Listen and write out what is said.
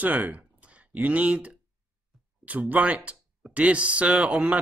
So, you need to write, "Dear Sir or